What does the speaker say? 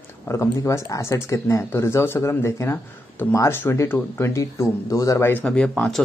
और कंपनी के पास एसेट्स कितने हैं। तो रिजर्व्स अगर हम देखें ना तो मार्च 2022 में भी है 500।